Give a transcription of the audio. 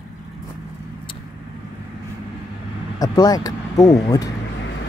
A black board.